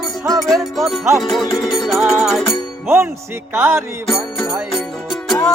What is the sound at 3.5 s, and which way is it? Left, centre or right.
Music, right.